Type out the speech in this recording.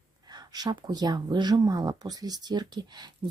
Шапку я выжимала после стирки.